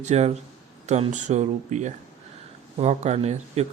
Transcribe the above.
1300 રૂપિયા. વાંકાનેર.